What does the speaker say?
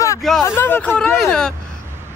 Hij blijft ook gewoon rijden.